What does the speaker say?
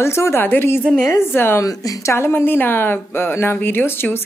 Also the other reason is చాలామంది నా videos చూసి.